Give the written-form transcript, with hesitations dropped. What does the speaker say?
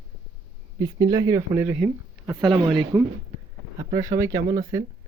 বিসমিল্লাহির রহমানির রহিম। আসসালামু আলাইকুম। আপনারা সবাই কেমন আছেন?